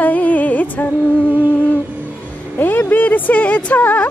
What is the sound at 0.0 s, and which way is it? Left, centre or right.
Music, left.